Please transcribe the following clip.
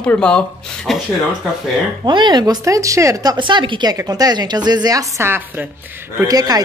Por mal. Olha o cheirão de café. Olha, gostei do cheiro. Tá, sabe o que que é que acontece, gente? Às vezes é a safra. Porque cai